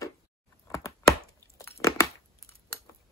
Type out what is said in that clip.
(no speech)